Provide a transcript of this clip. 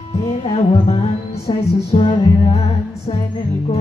El agua mansa y su suave danza en el.